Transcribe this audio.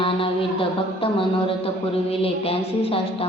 नानाविध भक्त मनोरथ पुरविले त्यांसी साष्टांग.